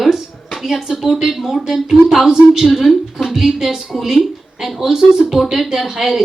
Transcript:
We have supported more than 2,000 children complete their schooling and also supported their higher